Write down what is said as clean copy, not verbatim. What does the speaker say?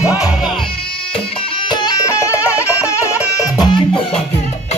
Back it up again.